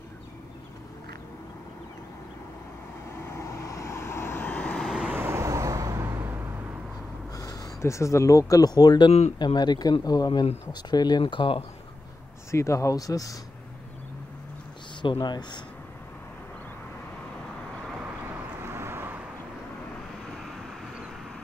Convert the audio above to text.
This is the local Holden American, oh, I mean Australian car. See the houses, so nice.